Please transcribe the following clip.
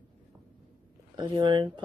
Oh, do you want to